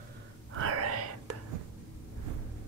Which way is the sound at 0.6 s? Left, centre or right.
Right.